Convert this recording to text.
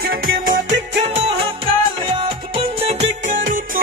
के मैं दिख महाकाल, आंख बंद भी करूँ तो।